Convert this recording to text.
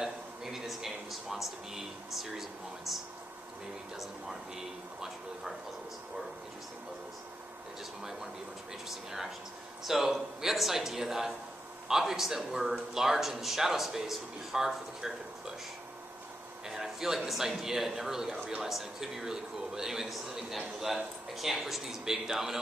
Maybe this game just wants to be a series of moments. Maybe it doesn't want to be a bunch of really hard puzzles or interesting puzzles. It just might want to be a bunch of interesting interactions. So we had this idea that objects that were large in the shadow space would be hard for the character to push. And I feel like this idea never really got realized, and it could be really cool. But anyway, this is an example that I can't push these big dominoes.